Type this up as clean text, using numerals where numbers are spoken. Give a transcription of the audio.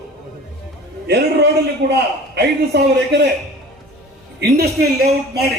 ಎರಡು ರೋಡಲ್ಲಿ ಕೂಡ 5,000 ಎಕರೆ ಇಂಡಸ್ಟ್ರಿಯಲ್ ಲೇಔಟ್ ಮಾಡಿ.